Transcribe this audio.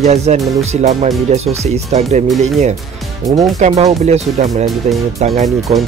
Yazan menerusi laman media sosial Instagram miliknya mengumumkan bahawa beliau sudah menandatangani